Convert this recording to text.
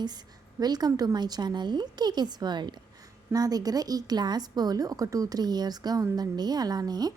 Welcome to my channel KK's world. నా దగ్గర ఈ గ్లాస్ బౌల్ ఒక 2-3 ఇయర్స్గా ఉందండి. అలానే.